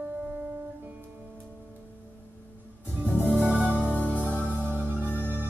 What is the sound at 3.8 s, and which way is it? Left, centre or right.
Music, left.